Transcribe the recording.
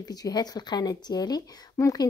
الفيديوهات في القناة ديالي. ممكن.